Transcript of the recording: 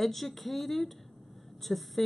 Educated to think.